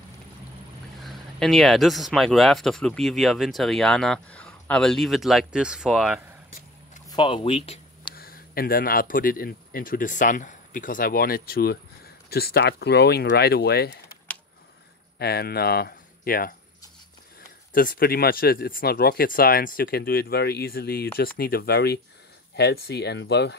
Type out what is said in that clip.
And yeah, this is my graft of Lobivia winteriana. I will leave it like this for a week, and then I'll put it into the sun, because I want it to start growing right away. And yeah, that's pretty much it. It's not rocket science. You can do it very easily. You just need a very healthy and well